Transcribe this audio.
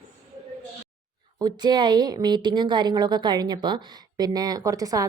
ഉച്ചയായി. മീറ്റിങ്ങും കാര്യങ്ങളൊക്കെ കഴിഞ്ഞപ്പോൾ പിന്നെ കുറച്ച്.